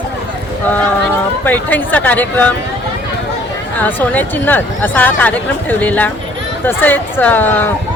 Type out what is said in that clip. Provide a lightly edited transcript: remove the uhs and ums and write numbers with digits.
पैठणीचा कार्यक्रम, सोन्याची नथ असा हा कार्यक्रम ठेवलेला. तसेच.